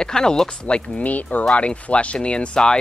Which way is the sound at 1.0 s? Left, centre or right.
Left.